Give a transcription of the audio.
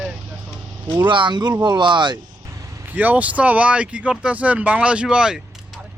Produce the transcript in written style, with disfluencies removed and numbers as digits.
পুরো আঙ্গুল ফল ভাই। কি অবস্থা ভাই, কি করতেছেন বাংলাদেশি ভাই?